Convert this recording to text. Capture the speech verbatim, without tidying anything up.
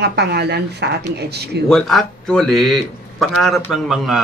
Pangalan sa ating H Q? Well, actually, pangarap ng mga